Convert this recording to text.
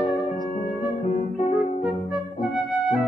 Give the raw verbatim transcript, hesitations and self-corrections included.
(no speech)